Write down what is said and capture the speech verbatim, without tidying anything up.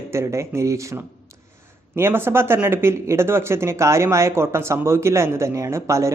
വിദഗ്ധരുടെ നിരീക്ഷണം. നിയമസഭാ തെരഞ്ഞെടുപ്പിൽ ഇടതുപക്ഷത്തിന് കാര്യമായ കോട്ടം സംഭവിക്കില്ല എന്ന് തന്നെയാണ് പലരും.